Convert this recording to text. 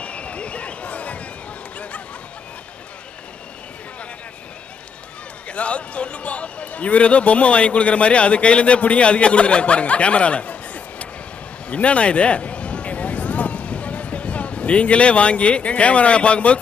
இவர் ஏதோ பொம்மை வாங்கி கொடுக்குற மாதிரி அது கையில இருந்தே பிடிங்க அதுக்கே கொடுக்குறாரு பாருங்க கேமரால. என்னண்ணா இது? நீங்களே வாங்கி கேமரா பார்க்கும்போது.